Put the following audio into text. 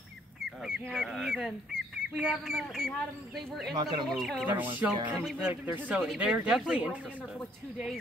I can't even. We have them. We had them. They were in the little tote. They're so Then we moved them to the guinea pig cage. They're definitely They were only in there for like 2 days.